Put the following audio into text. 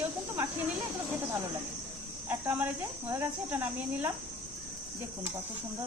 কিন্তু মাখিয়ে নিলে এগুলো খেতে ভালো লাগে। একটা আমার এই যে হয়ে গেছে, এটা নামিয়ে নিলাম। দেখুন কত সুন্দর।